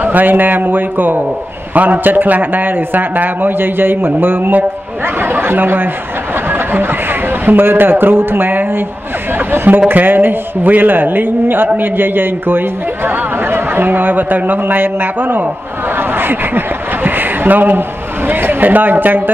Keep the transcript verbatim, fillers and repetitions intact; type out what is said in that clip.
ហើយណាមួយក៏អន់ចិត្តខ្លះដែរ ដោយសារដើរមកយាយយាយមិនមើលមុខហ្នឹងហើយ មើលតែគ្រូអាត្មាហើយ មុខខែនេះវាលលីង អត់មានយាយយាយអង្គុយហ្នឹងហើយ បើទៅនោះណែនណាប់នោះនោះហើយ ដល់អញ្ចឹងទៅ។